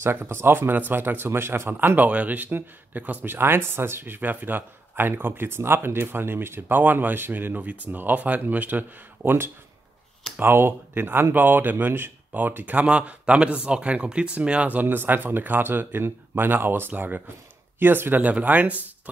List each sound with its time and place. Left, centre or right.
0.0 s speech: right
12.8 s a man's voice: centre
14.8 s speech: right